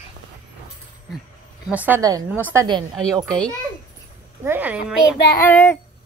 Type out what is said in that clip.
Musta din? Musta din? Are you okay? Happy birthday.